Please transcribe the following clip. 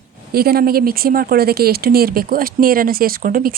ಈಗ ನಮಗೆ ಮಿಕ್ಸಿ ಮಾಡ್ಕೊಳ್ಳೋದಕ್ಕೆ ಎಷ್ಟು ನೀರು ಬೇಕು ಅಷ್ಟು ನೀರನ್ನು ಸೇರಿಸ್ಕೊಂಡು ಮಿಕ್ಸಿ.